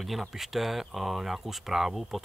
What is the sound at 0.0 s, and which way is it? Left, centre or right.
Speech, centre.